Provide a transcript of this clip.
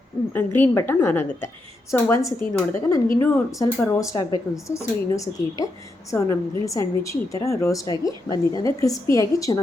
Green button on ಆಗುತ್ತೆ. So ಒಂದು ಸತಿ ನೋಡಿದಾಗ ನನಗಿನ್ನೂ ಸ್ವಲ್ಪ ರೋಸ್ಟ್ ಆಗಬೇಕು ಅನಿಸ್ತು. ಸೊ ಇನ್ನೊಂದು ಸತಿ ಇಟ್ಟೆ. ಸೊ ನಮ್ಮ ಗ್ರಿಲ್ ಸ್ಯಾಂಡ್ವಿಚ್ ಈ ಥರ ರೋಸ್ಟಾಗಿ ಬಂದಿದೆ, ಅಂದರೆ ಕ್ರಿಸ್ಪಿಯಾಗಿ ಚೆನ್ನಾಗಿ.